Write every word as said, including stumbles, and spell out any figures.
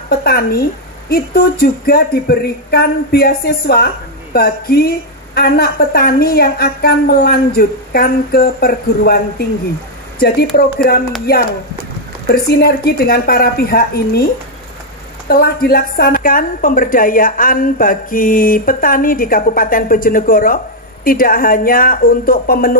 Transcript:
Petani itu juga diberikan beasiswa bagi anak petani yang akan melanjutkan ke perguruan tinggi. Jadi program yang bersinergi dengan para pihak ini telah dilaksanakan pemberdayaan bagi petani di Kabupaten Bojonegoro, tidak hanya untuk pemenuhan.